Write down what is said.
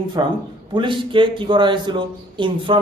Inform, পুলিশকে কি করা হয়েছিল? ইনফর্ম।